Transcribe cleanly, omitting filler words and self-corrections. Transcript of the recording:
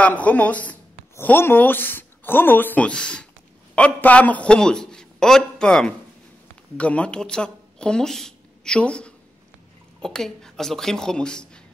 פעם חומוס, חומוס, חומוס, עוד פעם חומוס, עוד פעם. גם את רוצה חומוס? שוב? אוקיי, אז לוקחים חומוס.